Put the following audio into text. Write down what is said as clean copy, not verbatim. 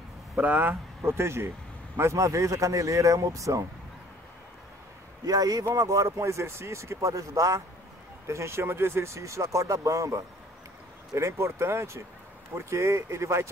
Para proteger. Mais uma vez, a caneleira é uma opção. E aí vamos agora para um exercício que pode ajudar, que a gente chama de exercício da corda bamba. Ele é importante porque ele vai te